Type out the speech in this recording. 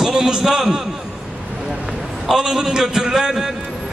Okulumuzdan alınıp götürülen.